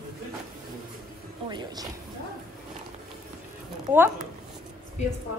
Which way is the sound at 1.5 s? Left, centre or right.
Centre.